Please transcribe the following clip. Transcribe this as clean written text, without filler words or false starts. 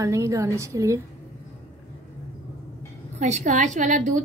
डाल देंगे गार्निश के लिए। खशखाश वाला दूध।